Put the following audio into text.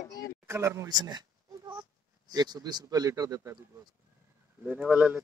Colour में इसने 120 रुपये लीटर देता है दूध। लेने वाला।